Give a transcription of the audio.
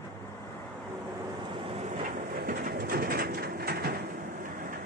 (no speech)